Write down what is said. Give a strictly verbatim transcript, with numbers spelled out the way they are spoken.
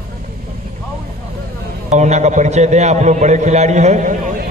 भावना का परिचय दें, आप लोग बड़े खिलाड़ी हैं।